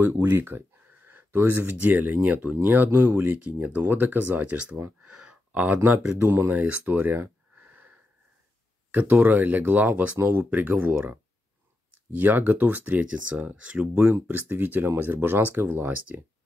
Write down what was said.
Уликой. То есть в деле нету ни одной улики, ни одного доказательства, а одна придуманная история, которая легла в основу приговора. Я готов встретиться с любым представителем азербайджанской власти.